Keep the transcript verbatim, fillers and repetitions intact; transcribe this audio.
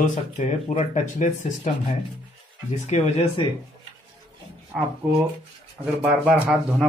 धो सकते हैं। पूरा टचलेस सिस्टम है, जिसके वजह से आपको अगर बार बार हाथ धोना।